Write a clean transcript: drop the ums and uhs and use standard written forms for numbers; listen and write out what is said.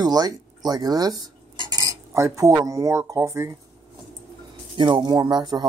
Light like this, I pour more coffee, you know, more Maxwell.